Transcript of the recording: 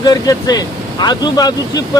गरजेचं आहे. आजूबाजूची.